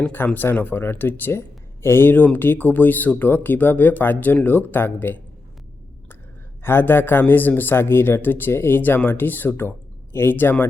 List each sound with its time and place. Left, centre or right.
0.3 s speech: left
6.6 s speech: left